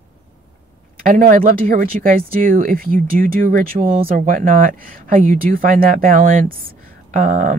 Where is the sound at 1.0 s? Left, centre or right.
Right.